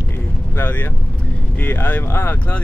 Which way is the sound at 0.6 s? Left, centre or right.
Left.